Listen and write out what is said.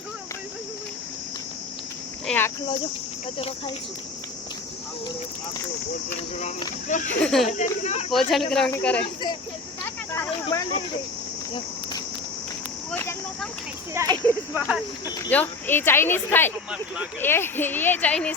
અહીં આખલો જો કચરો ખાય છે, ભોજન ગ્રહણ કરે. જો, એ ચાઇનીઝ ખાય, એ ચાઇનીઝ.